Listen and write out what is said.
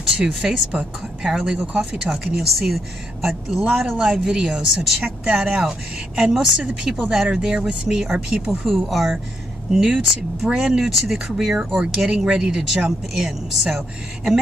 To Facebook, Paralegal Coffee Talk, and you'll see a lot of live videos, so check that out. And most of the people that are there with me are people who are brand new to the career or getting ready to jump in. So, and